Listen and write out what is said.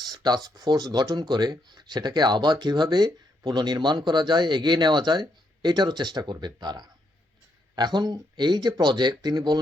Task force গঠন করে সেটাকে আবার কিভাবে পুনর্নির্মাণ করা যায়, এগিয়ে নেওয়া যায়, এটারও চেষ্টা করবেন তারা। এখন এই যে প্রজেক্ট, তিনি বললেন।